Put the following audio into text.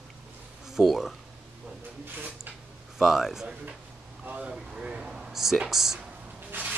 4, 5, 6.